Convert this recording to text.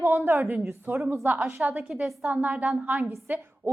14. Sorumuza aşağıdaki destanlardan hangisi